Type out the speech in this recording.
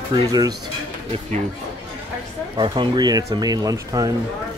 Cruisers, if you are hungry and it's a Maine lunchtime.